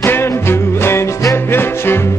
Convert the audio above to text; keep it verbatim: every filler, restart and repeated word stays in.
Can do any step you choose.